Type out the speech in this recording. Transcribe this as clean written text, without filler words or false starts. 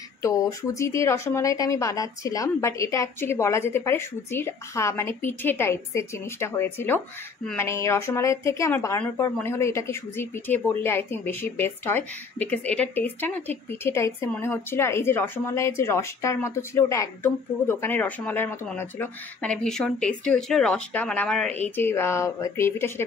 তো সুজি দিয়ে রসমালাইটা আমি বানাচ্ছিলাম, বাট এটা অ্যাকচুয়ালি বলা যেতে পারে সুজির মানে পিঠে টাইপসের জিনিসটা হয়েছিল। মানে রসমালাইয়ের থেকে আমার বানানোর পর মনে হলো এটাকে সুজির পিঠে বললে I think বেশি বেস্ট হয়, because এটার টেস্টটা না ঠিক পিঠে টাইপসের মনে হচ্ছিলো। আর এই যে রসমালাইয়ের যে রসটার মতো ছিল, ওটা একদম পুরো দোকানের রসমালাইয়ের মতো মনে হচ্ছিলো, মানে ভীষণ টেস্টি হয়েছিল রসটা। মানে আমার এই যে গ্রেভিটা সেটা।